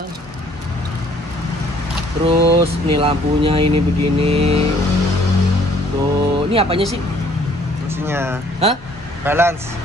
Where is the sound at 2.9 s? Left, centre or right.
Centre.